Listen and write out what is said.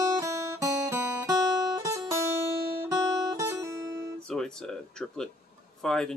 So it's a triplet, 5 and